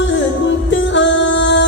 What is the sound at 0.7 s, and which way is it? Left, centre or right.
Music, left.